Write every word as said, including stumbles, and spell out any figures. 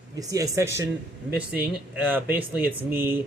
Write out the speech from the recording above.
You see a section missing. Uh, basically, it's me.